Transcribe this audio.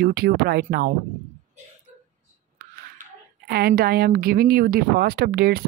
YouTube right now. And I am giving you the fast updates.